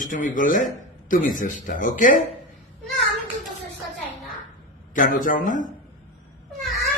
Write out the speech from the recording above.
দুষ্টুমি করলে তুমি শ্রেষ্ঠা, ওকে? না, আমি দুটো চেষ্টা চাই না। কেন চাও না? না।